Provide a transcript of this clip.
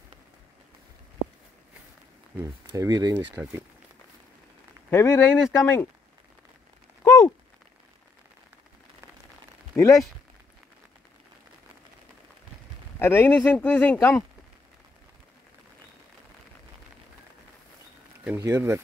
Heavy rain is starting. Heavy rain is coming. Go! Nilesh, rain is increasing. Come. You can hear that.